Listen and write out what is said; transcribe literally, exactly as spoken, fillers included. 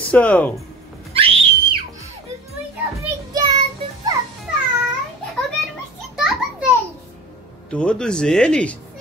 São. Muito obrigado, papai. Eu quero vestir todos eles. Todos eles?